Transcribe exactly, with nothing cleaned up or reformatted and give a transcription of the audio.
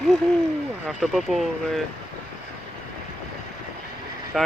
Wouhou! Arrange-toi pas pour... Euh...